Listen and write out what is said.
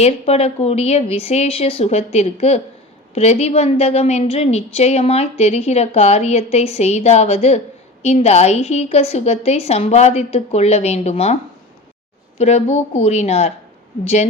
ஏற்படக்கூடிய விசேஷ சுகத்திற்கு பிரதிபந்தகமென்று நிச்சயமாய் தெரிகிற காரியத்தை செய்தாவது இந்த ஐஹீக சுகத்தை சம்பாதித்து கொள்ள வேண்டுமா? பிரபு கூறினார்.